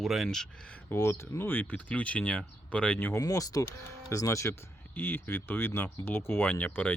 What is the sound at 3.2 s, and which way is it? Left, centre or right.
Speech, left.